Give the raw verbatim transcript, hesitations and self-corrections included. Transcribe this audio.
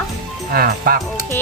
อ่าปัก โอเค